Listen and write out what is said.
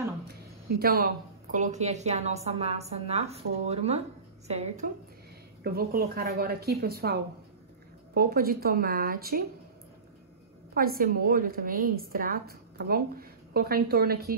Não. Então, ó, coloquei aqui a nossa massa na forma, certo? Eu vou colocar agora aqui, pessoal, polpa de tomate. Pode ser molho também, extrato, tá bom? Vou colocar em torno aqui.